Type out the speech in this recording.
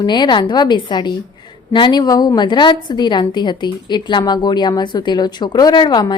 રાંધવા બેસાડી. નાની વહુ મધરાત સુધી રાંધતી હતી. એટલામાં ગોળિયામાં સૂતેલો છોકરો રડવા.